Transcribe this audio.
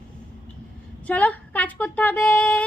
চলো কাজ করতে হবে।